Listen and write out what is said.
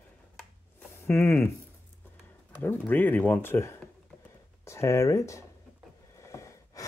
I don't really want to tear it.